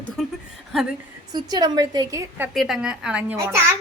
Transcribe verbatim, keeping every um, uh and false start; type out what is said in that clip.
അത് സ്വിച്ച് ഇടുമ്പോഴത്തേക്ക് കത്തിയിട്ടങ്ങ് അണഞ്ഞു പോകണം.